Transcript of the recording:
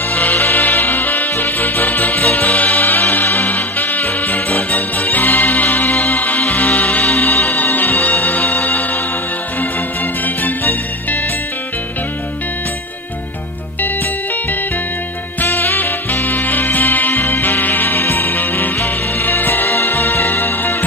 (no speech)